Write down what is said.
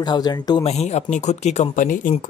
2002 में ही अपनी खुद की कंपनी